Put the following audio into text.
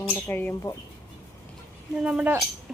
കൂടെ കഴിയുമ്പോൾ. പിന്നെ നമ്മുടെ